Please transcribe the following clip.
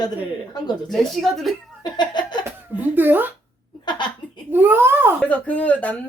를 한 거죠. 제가. 래시가드를 문대야? 아니. 뭐야? 그래서 그 남.